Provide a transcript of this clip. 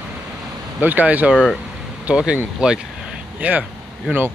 Those guys are talking like, yeah, you know,